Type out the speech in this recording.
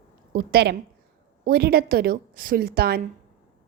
ഉത്തരം: ഒരിടത്തൊരു സുൽത്താൻ.